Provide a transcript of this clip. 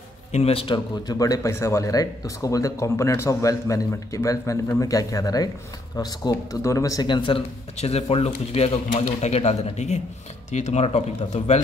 Investor को, जो बड़े पैसे वाले, राइट, तो उसको बोलते हैं components of wealth management. Wealth management में क्या क्या था, राइट, और स्कोप। तो दोनों में से एक आंसर अच्छे से पढ़ लो, कुछ भी आएगा घुमा के उठा के डाल देना, ठीक है। तो ये तुम्हारा टॉपिक था। तो वेल्थ।